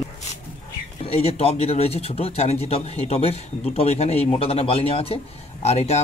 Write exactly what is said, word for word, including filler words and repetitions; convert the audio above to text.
এই যে টব যেটা রয়েছে ছোটো চার ইঞ্চি টব, এই টবের দু টব এখানে এই মোটা দানা বালি নেওয়া আছে। আর এটা।